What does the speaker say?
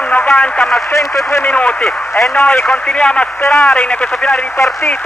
90 ma 102 minuti e noi continuiamo a sperare in questo finale di partita.